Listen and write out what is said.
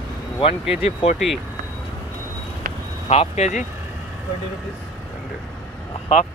1 kg 40, half kg 20 rupees. Half.